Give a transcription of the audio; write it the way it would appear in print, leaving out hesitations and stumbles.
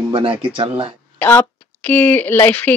बना के चलना है। आपकी लाइफ के।